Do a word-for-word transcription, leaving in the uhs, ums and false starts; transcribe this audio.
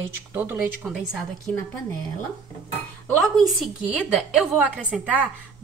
Todo o leite condensado aqui na panela. Logo em seguida, eu vou acrescentar